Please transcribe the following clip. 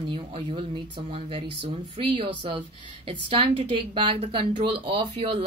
New, or you will meet someone very soon. Free yourself. It's time to take back the control of your